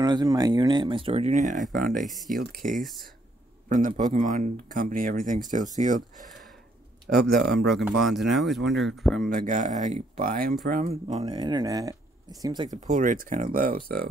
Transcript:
When I was in my unit, my storage unit, I found a sealed case from the Pokemon Company, everything's still sealed, of the Unbroken Bonds. And I always wondered from the guy I buy them from on the internet, it seems like the pull rate's kind of low, so.